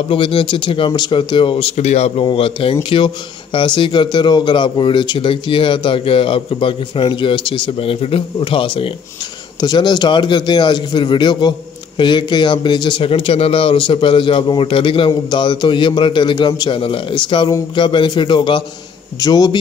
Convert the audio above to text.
आप लोग इतने अच्छे अच्छे कमेंट्स करते हो, उसके लिए आप लोगों का thank you. ऐसे ही करते रहो अगर आपको वीडियो अच्छी लगती है, ताकि आपके बाकी फ्रेंड जो है इस चीज़ से बेनिफिट उठा सकें। तो चलें स्टार्ट करते हैं आज की फिर वीडियो को। ये कि यहाँ पे नीचे सेकंड चैनल है और उससे पहले जो आप लोगों को टेलीग्राम को बता देता हूँ, ये हमारा टेलीग्राम चैनल है। इसका आप लोगों को क्या बेनिफिट होगा, जो भी।